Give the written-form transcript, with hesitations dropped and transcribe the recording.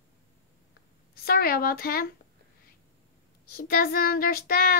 Sorry about him. He doesn't understand.